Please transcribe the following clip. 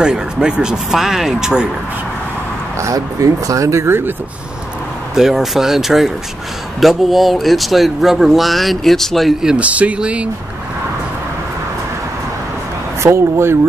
Trailers, makers of fine trailers. I'm inclined to agree with them. They are fine trailers. Double wall insulated rubber line, insulated in the ceiling. Fold away.